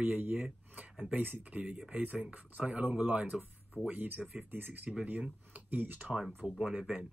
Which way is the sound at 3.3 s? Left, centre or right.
Centre.